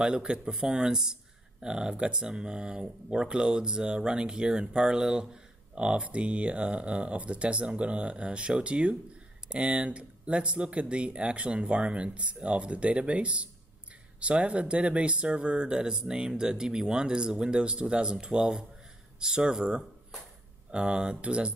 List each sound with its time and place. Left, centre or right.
0.0 s speech: centre